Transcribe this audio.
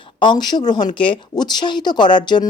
অংশগ্রহণকে উৎসাহিত করার জন্য।